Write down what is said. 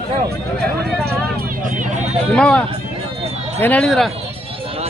ನಿಮ್ಮವ ಏನು ಹೇಳಿದ್ರ?